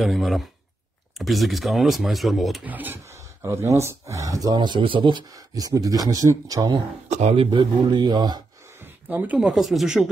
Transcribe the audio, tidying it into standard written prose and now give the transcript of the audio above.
მაგრამ ფიზიკის კანონებს მაინც ვერ მოვატყუებთ. რადგანაც ძალიანაც რო ვეცადოთ, ის უკვე დიდი ხნის წინ ჩამოყალიბებულია. ამიტომ აქაც პრინციპში.